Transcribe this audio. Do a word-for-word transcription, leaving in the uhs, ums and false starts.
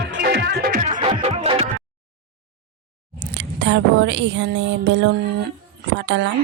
তারপর এখানে বেলুন ফাটালাম।